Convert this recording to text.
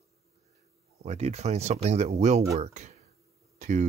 I did find something that will work to